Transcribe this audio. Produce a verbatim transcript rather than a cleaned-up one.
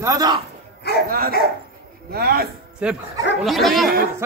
جدع جدع بس. سيبها. قول له.